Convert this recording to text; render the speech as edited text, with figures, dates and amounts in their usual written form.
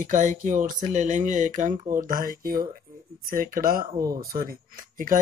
इकाई की ओर से ले लेंगे एक अंक और दहाई की ओर सैकड़ा, ओ सॉरी, इकाई।